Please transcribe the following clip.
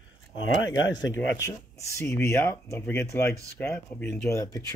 All right, guys, thank you for watching. CB out. Don't forget to like, subscribe. Hope you enjoy that picture.